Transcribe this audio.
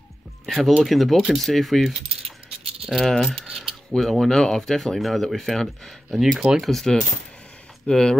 Have a look in the book and see if we've... Well, I know, I've definitely know that we found a new coin because the